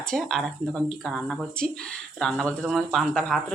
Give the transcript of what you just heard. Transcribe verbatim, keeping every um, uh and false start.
আছে। আর এখন দেখো আমি কী রান্না করছি। রান্না বলতে তোমার পান্তা ভাত।